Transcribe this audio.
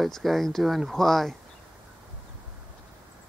It's going to and why.